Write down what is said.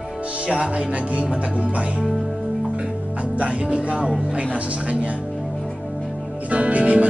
Siya ay naging matagumpay. At dahil ikaw ay nasa sa Kanya, ikaw din ay